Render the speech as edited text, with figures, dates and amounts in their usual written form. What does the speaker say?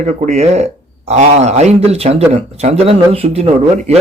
இருக்கக்கூடிய 5இல் சந்திரன் வந்து சுத்தின்னு வருவார்.